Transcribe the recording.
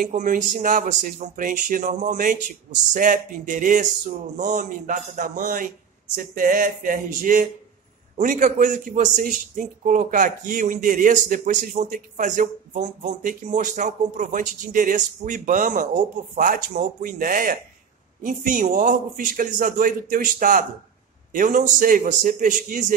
Como eu ensinar, vocês vão preencher normalmente o CEP, endereço, nome, data da mãe, CPF, RG. A única coisa que vocês têm que colocar aqui, o endereço, depois vocês vão ter que fazer, vão ter que mostrar o comprovante de endereço para o IBAMA, ou para o Fátima, ou para o INEA. Enfim, o órgão fiscalizador aí do teu estado. Eu não sei, você pesquise.